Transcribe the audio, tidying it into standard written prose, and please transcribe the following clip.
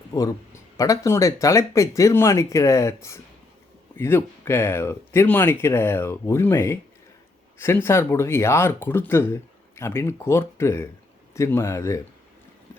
ஒரு படத்தினுடைய தலைப்பை தீர்மானிக்கிற உரிமை சென்சார் போர்டுக்கு யார் கொடுத்தது அப்படின்னு கோர்ட்டு அது.